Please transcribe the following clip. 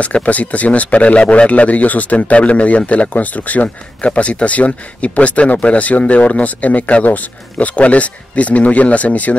Capacitaciones para elaborar ladrillo sustentable mediante la construcción, capacitación y puesta en operación de hornos MK2, los cuales disminuyen las emisiones.